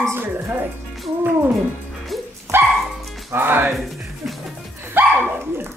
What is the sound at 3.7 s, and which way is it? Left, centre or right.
Music, centre.